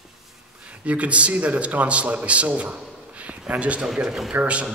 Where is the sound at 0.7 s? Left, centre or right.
Right.